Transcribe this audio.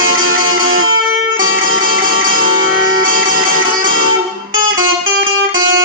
(no speech)